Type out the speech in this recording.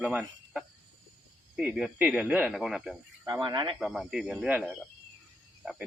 ประมาณสัก4 เดือน4 เดือนเรื่อยนะของนับเรื่อง ประมาณนั้น ประมาณ4 เดือนเรื่อยเลยครับ ถ้าเป็น